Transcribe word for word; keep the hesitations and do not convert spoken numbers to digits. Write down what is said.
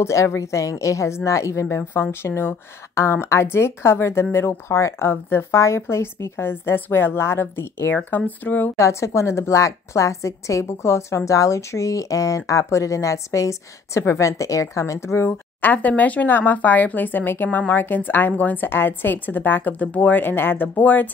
Everything. It has not even been functional. Um, I did cover the middle part of the fireplace because that's where a lot of the air comes through. So I took one of the black plastic tablecloths from Dollar Tree and I put it in that space to prevent the air coming through. After measuring out my fireplace and making my markings, I'm going to add tape to the back of the board and add the board.